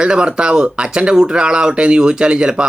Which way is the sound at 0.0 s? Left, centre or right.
Centre.